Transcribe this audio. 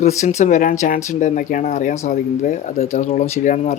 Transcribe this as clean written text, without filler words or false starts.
Christensen വരാൻ chance ഉണ്ട് എന്നൊക്കെയാണ് അറിയാൻ സാധിക്കുന്നത്. അത് എത്രത്തോളം ശരിയാണെന്ന്.